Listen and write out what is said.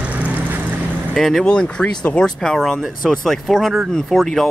And it will increase the horsepower on it. So it's like $440.